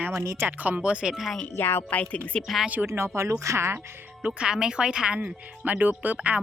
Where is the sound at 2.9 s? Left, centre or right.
Right.